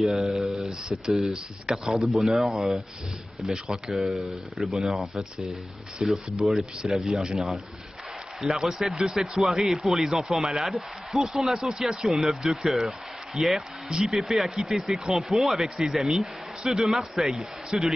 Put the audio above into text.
Ces 4 heures de bonheur, eh bien, je crois que le bonheur, en fait, c'est le football et puis c'est la vie en général. La recette de cette soirée est pour les enfants malades, pour son association Neuf de Cœur. Hier, JPP a quitté ses crampons avec ses amis, ceux de Marseille, ceux de